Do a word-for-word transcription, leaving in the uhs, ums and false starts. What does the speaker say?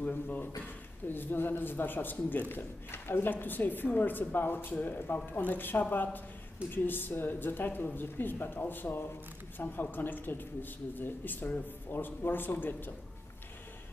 Bo to jest związane z warszawskim gettem. I would like to say a few words about, uh, about Oneg Szabat, which is uh, the title of the piece, but also somehow connected with, with the history of Warsaw Ghetto.